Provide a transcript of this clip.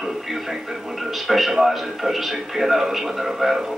Group, do you think, that would specialize in purchasing pianolas when they're available?